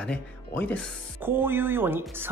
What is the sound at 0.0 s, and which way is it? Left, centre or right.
Speech, centre.